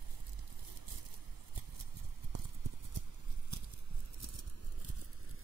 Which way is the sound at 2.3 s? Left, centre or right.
Right.